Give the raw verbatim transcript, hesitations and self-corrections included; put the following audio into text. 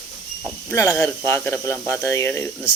அவ்வளோ அழகாக இருக்குது பார்க்குறப்பெல்லாம். பார்த்தா இந்த.